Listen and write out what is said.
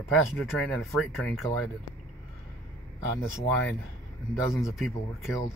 A passenger train and a freight train collided on this line, and dozens of people were killed.